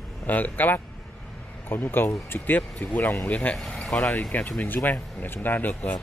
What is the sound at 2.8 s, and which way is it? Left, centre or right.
Speech, left.